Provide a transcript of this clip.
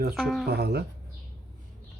Biraz çok pahalı.